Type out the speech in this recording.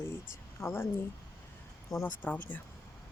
Стоїть. Але ні, вона справжня.